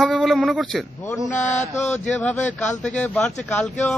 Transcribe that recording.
হবে বলে মনে করছেন? বন্যা তো যেভাবে কাল থেকে বাড়ছে, কালকেও।